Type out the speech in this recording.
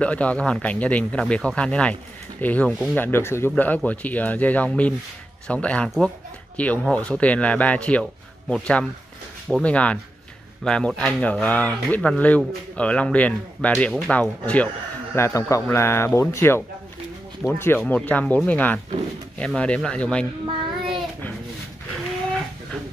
Đỡ cho cái hoàn cảnh gia đình đặc biệt khó khăn thế này. Thì Hùng cũng nhận được sự giúp đỡ của chị Jejong Min sống tại Hàn Quốc. Chị ủng hộ số tiền là 3.140.000 và một anh ở Nguyễn Văn Lưu ở Long Điền, Bà Rịa Vũng Tàu triệu, là tổng cộng là 4.140.000. Em đếm lại dùm anh.